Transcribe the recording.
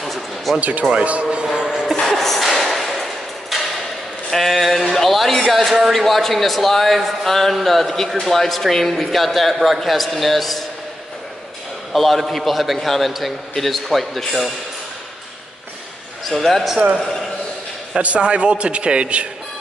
Once or twice. And a lot of you guys are already watching this live on the Geek Group live stream. We've got that broadcasting this. A lot of people have been commenting. It is quite the show. So that's the high voltage cage.